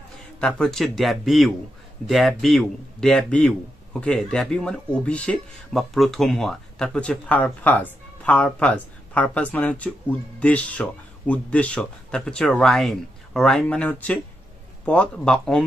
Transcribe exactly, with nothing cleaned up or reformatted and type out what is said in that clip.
তারপর হচ্ছে debut, debut, debut, okay, debut মানে অভিষেক বা প্রথম হওয়া। তারপর হচ্ছে পারপাস, পারপাস, পারপাস মানে হচ্ছে উদ্দেশ্য, উদ্দেশ্য। তারপর হচ্ছে রাইম, রাইম মানে হচ্ছে পথ বা।